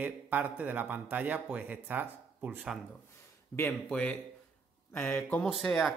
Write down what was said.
Parte de la pantalla pues estás pulsando. Bien, pues ¿cómo se